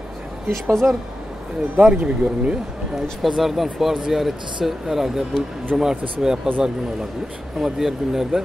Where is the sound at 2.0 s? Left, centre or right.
Right.